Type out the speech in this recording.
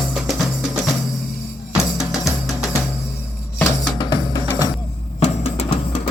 (no speech)